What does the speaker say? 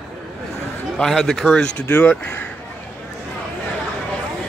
I had the courage to do it.